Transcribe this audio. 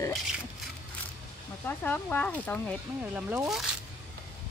Mà có sớm quá thì tội nghiệp mấy người làm lúa.